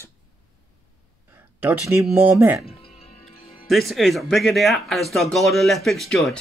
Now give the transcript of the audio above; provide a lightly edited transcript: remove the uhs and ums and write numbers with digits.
Don't you need more men? This is Brigadier Alistair Gordon Lethbridge-Stewart.